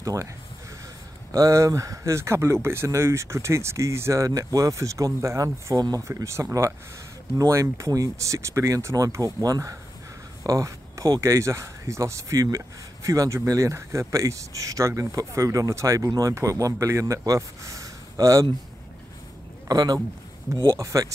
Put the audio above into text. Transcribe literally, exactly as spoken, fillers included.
Night. Um, there's a couple of little bits of news. Kretinsky's uh, net worth has gone down from, I think it was something like nine point six billion to nine point one. Oh, poor geezer. He's lost a few, few hundred million. I bet he's struggling to put food on the table. nine point one billion net worth. Um, I don't know what effects